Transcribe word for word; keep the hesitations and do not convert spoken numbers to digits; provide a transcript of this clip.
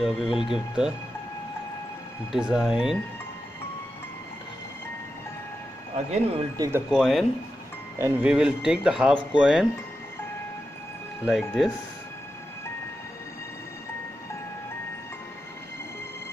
Here we will give the design. Again we will take the coin and we will take the half coin like this.